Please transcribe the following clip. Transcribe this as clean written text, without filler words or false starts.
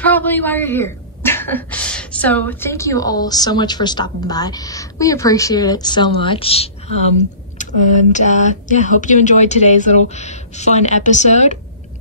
Probably why you're here. So thank you all so much for stopping by. We appreciate it so much. Yeah, hope you enjoyed today's little fun episode.